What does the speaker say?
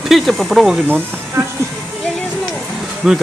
Петя попробовал лимон. Я лизну. Ну и